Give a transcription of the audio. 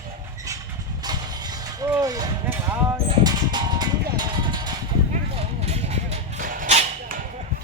โอ้ยแห้งหลาย